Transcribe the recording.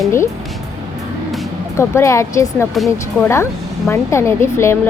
కొబ్బరి యాడ్ చేసినప్పటి నుంచి కూడా మంట అనేది ఫ్లేమ్లో.